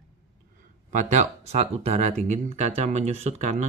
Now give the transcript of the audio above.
Pada saat udara dingin, kaca menyusut karena